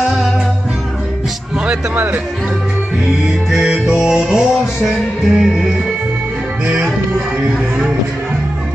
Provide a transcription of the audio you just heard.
Móvete, madre. Y que todos se enteren de tu querer.